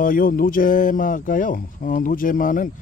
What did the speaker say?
요 노제마가요. 노제마는